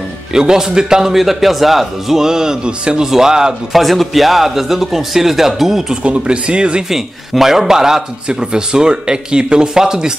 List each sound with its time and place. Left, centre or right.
0.3 s a man's voice: centre
1.1 s a man's voice: centre
3.7 s a man's voice: centre
6.0 s speech: right
6.9 s a man's voice: centre